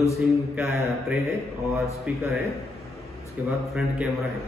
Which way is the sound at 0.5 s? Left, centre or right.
Centre.